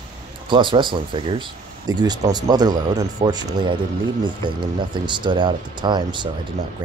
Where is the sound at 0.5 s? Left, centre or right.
Right.